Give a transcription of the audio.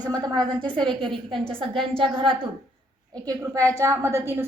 समर्थ महाराजांचे सेवेकरी की त्यांच्या सगळ्यांच्या घरातून एक एक रुपयाच्या मदतीनुसार.